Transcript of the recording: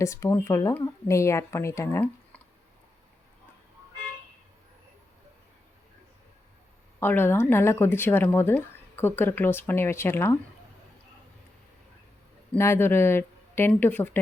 Spoon ஃபுல்லாக நெய் add பண்ணிட்டேங்க. அவ்வளோதான். நல்லா கொதித்து வரும்போது குக்கர் க்ளோஸ் பண்ணி வச்சிடலாம். நான் இது ஒரு 10 to 15.